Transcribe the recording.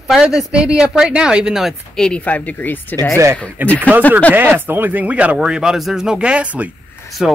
Fire this baby up right now, even though it's 85 degrees today. Exactly. And because they're gas, the only thing we got to worry about is there's no gas leak. So.